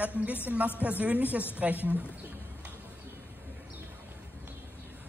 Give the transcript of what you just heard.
Werde ein bisschen was Persönliches sprechen.